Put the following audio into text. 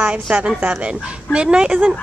577. Midnight is an